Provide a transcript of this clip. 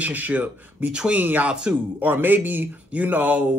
Relationship between y'all two, or maybe, you know,